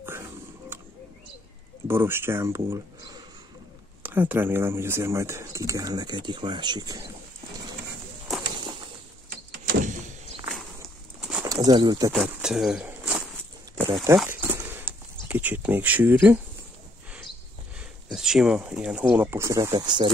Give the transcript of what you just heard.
Borostyánból. Hát remélem, hogy azért majd kikelnek egyik-másik. Az elültetett retek, kicsit még sűrű. Ez sima, ilyen hónapos retekszerű.